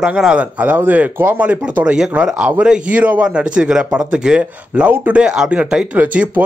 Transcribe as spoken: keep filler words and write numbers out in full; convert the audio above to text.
ரங்கநாதன், அதாவது கோமாளி படத்தோட இயக்குனர், அவரே ஹீரோவாக நடிச்சிருக்கிற படத்துக்கு லவ் டுடே அப்படிங்கிற டைட்டில் வச்சு.